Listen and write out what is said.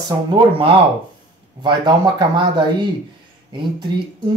Normal vai dar uma camada aí entre